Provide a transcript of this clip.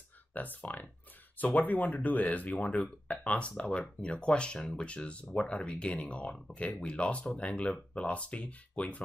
That's fine. So what we want to do is we want to answer our question, which is what are we gaining on? Okay, we lost on angular velocity going from